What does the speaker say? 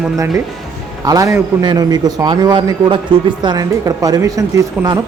ఉందండి. అలానే ఇప్పుడు నేను మీకు స్వామివారిని కూడా చూపిస్తానండి. ఇక్కడ పర్మిషన్ తీసుకున్నాను.